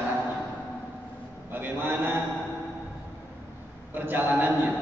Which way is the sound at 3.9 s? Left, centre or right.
Right.